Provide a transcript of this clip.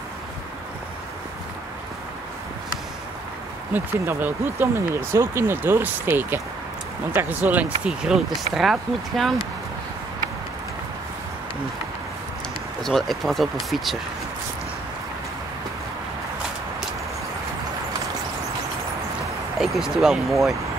Maar ik vind dat wel goed dat we hier zo kunnen doorsteken. Want dat je zo langs die grote straat moet gaan. Dat is wel, ik praat op een fietser. Ik is het wel mooi.